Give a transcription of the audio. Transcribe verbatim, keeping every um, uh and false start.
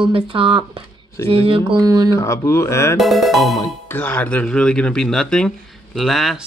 Bulbasaur, Zigzagoon, Kabu, and oh my god, there's really gonna be nothing. Last.